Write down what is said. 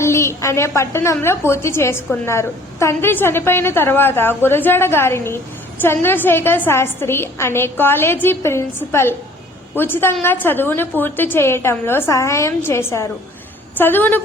అనే పట్టణంలో పూర్తి చేసుకున్నారు. తండ్రి చనిపోయిన తర్వాత గురజాడ గారిని చంద్రశేఖర్ శాస్త్రి అనే కాలేజీ ప్రిన్సిపల్ ఉచితంగా చదువును పూర్తి చేయటంలో సహాయం చేశారు. చదువును.